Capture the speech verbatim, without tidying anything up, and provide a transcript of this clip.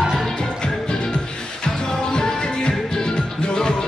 I don't like it. No.